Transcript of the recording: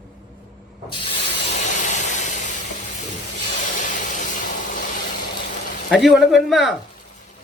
அஜி உனக்கு வேணுமா?